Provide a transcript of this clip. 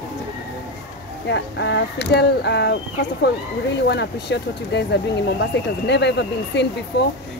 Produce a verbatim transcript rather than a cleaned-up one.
Yeah, uh, Fidel, uh, first of all, we really want to appreciate what you guys are doing in Mombasa. It has never ever been seen before.